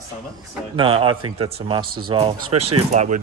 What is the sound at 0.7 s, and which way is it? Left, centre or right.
A man's voice, centre.